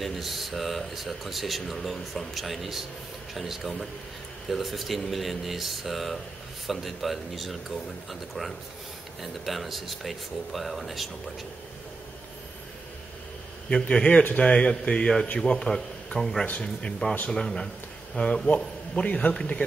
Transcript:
Is a concessional loan from Chinese government. The other 15 million is funded by the New Zealand government under grant, and the balance is paid for by our national budget. You're here today at the GWOPA Congress in Barcelona. What are you hoping to get